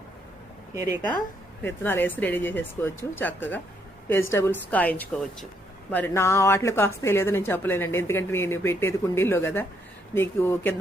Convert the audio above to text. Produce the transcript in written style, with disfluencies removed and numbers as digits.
ఏరికా విత్తనాలు వేసి రెడీ చేసేసుకోవచ్చు, చక్కగా వెజిటబుల్స్ కాయించుకోవచ్చు. మరి నా వాటిలో కాస్తే లేదో నేను చెప్పలేనండి, ఎందుకంటే నేను పెట్టేది కుండీల్లో కదా. మీకు కింద.